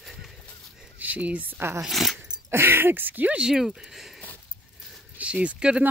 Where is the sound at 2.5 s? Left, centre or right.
Right.